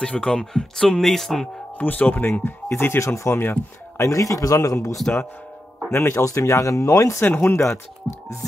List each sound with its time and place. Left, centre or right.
0.0 s speech: centre
1.8 s speech: left
4.0 s speech: left
5.9 s speech: left
7.3 s speech: left